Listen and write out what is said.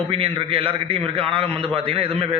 Opinion இருக்குது, எல்லாருக்கிட்டையும் இருக்குது. ஆனாலும் வந்து பார்த்தீங்கன்னா எதுவுமே.